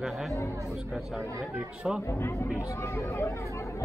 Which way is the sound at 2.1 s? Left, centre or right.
Left.